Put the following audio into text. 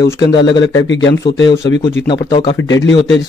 उसके अंदर अलग अलग टाइप के गेम्स होते हैं और सभी को जीतना पड़ता है और काफी डेडली होते हैं।